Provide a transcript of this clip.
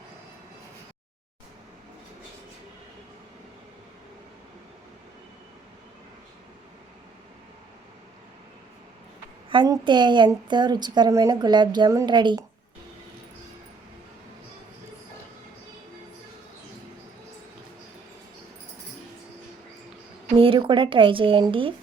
అంతే, ఎంతో రుచికరమైన గులాబ్ జామున్ రెడీ. మీరు కూడా ట్రై చేయండి.